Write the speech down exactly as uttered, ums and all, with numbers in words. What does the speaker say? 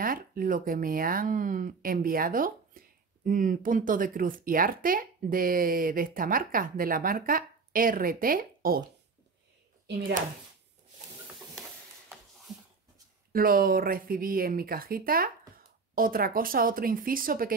Lo que me han enviado, punto de cruz y arte de, de esta marca, de la marca R T O. Y mirad, lo recibí en mi cajita. Otra cosa, otro inciso pequeño.